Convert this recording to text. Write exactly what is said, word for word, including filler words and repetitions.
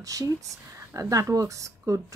Sheets. Uh, that works good.